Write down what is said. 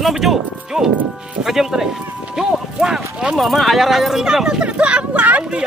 No, ju, ju. Kajem tane. Ju, wa, ama ayar ayar. Auri.